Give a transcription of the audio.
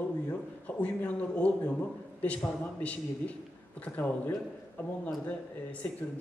Uyuyor. Ha, uyumayanlar olmuyor mu? Beş parmağın beşi bir değil. Mutlaka oluyor. Ama onlar da sektörün.